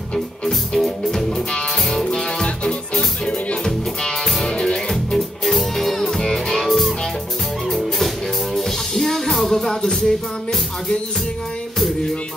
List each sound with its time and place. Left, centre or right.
0.7 s music: centre
3.6 s music: centre
5.1 s music: centre
8.5 s music: centre